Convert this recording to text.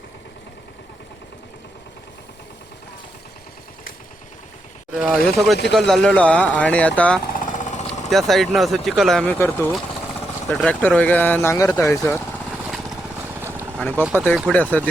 तर ह्यो सगळं चिखल झालेलो हा आणि आता त्या साईडनं असं चिखल आम्ही करतो. तर ट्रॅक्टर वगैरे नांगरता हयसर आणि पप्पा थंय पुढे असत.